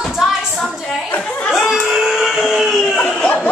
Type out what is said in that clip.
Die someday.